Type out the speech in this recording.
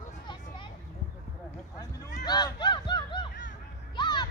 Eine Minute.